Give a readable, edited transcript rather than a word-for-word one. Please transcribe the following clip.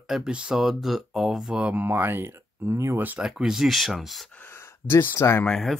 Episode of my newest acquisitions. This time I have